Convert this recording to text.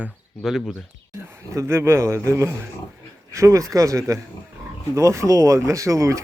Далі буде. Та дебеле, дебеле. Що ви скажете? Два слова для Шелудька.